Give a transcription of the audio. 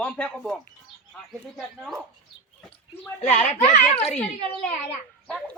Bomb ફેંકો, bomb. આખેથી ફેંક ના હો. એટલે અરે ફેંક ફેંક કરી. લે આયા.